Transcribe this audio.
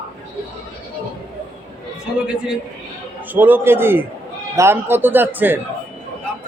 16 KG. 16 KG. দাম কত যাচ্ছে? দাম।